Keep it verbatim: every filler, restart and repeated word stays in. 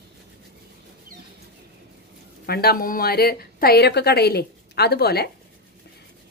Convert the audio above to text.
പണ്ട് അമ്മൂമ്മമാര് തൈരൊക്കെ കടയില്ലേ, അതുപോലെ.